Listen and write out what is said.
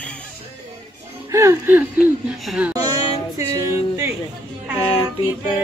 One, two, three. Happy birthday.